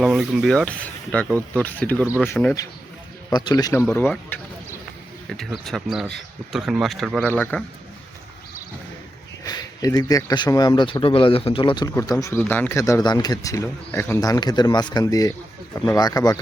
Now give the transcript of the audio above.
আসসালামু আলাইকুম ভিউয়ার্স, ঢাকা উত্তর সিটি কর্পোরেশনের 45 নম্বর ওয়ার্ড। এটি হচ্ছে আপনার উত্তরখান মাস্টারপাড়া এলাকা। এদিক দিয়ে একটা সময় আমরা ছোটোবেলা যখন চলাচল করতাম শুধু ধান ক্ষেত আর ধান ক্ষেত ছিল। এখন ধান ক্ষেতের মাঝখান দিয়ে আপনার আঁকা বাঁকা।